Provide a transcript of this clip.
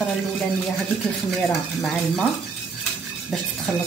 الأولانية هذيك الخميره مع الماء باش تتخلط.